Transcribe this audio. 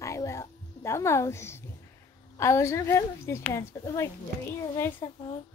I will the most. I was gonna put it with these pants, but they're like dirty as I said.